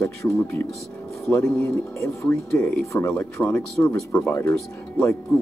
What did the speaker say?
Sexual abuse flooding in every day from electronic service providers like Google.